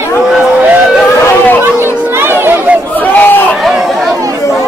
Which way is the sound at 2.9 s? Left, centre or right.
Left.